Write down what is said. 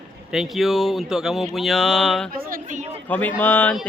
Thank you untuk kamu punya komitmen.